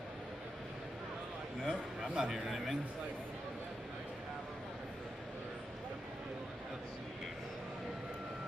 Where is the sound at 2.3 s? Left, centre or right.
Centre.